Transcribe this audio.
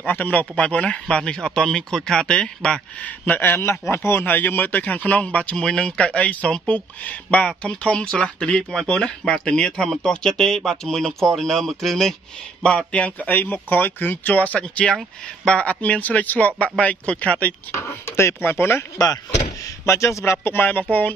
អស់តែម្ដងពុកម៉ែបងប្អូនណាបាទនេះអត់ទាន់មានខូចខាតទេបាទនៅអែមណាស់បងប្អូនហើយយើងមើលទៅខាងក្នុងបាទជាមួយនឹងកៅអីស្រោមពូកបាទធំធំស្រឡះទលាយបងប្អូនណាបាទធានាថាមិនទាស់ចិត្តទេបាទជាមួយនឹង Foreigner មួយគ្រឿងនេះបាទទាំងកៅអីមុខក្រោយគ្រឿងជ័រសាច់ជាងបាទអត់មានស្លេកស្លកបាក់បែកខូចខាតទេពុកម៉ែបងប្អូនណាបាទអញ្ចឹងសម្រាប់ពុកម៉ែបងប្អូន។